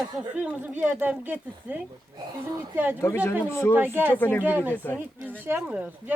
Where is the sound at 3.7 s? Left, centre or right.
Right.